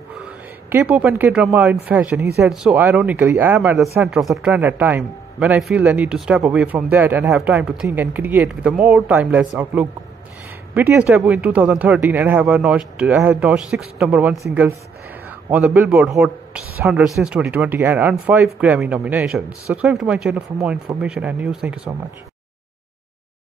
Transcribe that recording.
K-pop and K-drama are in fashion, he said. So ironically, I am at the center of the trend at time when I feel the need to step away from that and have time to think and create with a more timeless outlook. BTS debuted in 2013 and have notched 6 number 1 singles on the Billboard Hot 100 since 2020 and earned 5 Grammy nominations. Subscribe to my channel for more information and news. Thank you so much.